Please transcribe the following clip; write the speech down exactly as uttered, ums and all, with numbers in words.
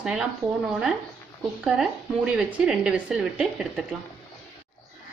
எல்லாம் போனோன்னே குக்கரை மூடி வச்சு ரெண்டு விசில் விட்டு எடுத்துக்கலாம்.